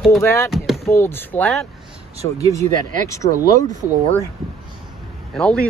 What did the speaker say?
Pull that, it folds flat, so it gives you that extra load floor. And I'll leave